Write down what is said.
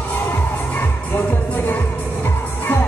Your 10 seconds.